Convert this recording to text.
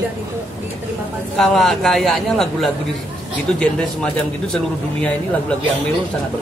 Diterima pasar? Kalau kayaknya lagu-lagu di itu genre semacam gitu seluruh dunia ini lagu-lagu yang melo sangat.